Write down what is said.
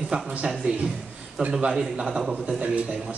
In fact, no Sunday, from Nuvali, naglakad ako papuntang Tagaytay, mga